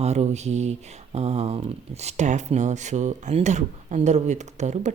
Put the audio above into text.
Aarohi, staff nurse అందరూ వెతుకుతారు. But.